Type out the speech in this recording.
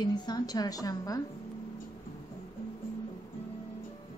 Nisan Çarşamba.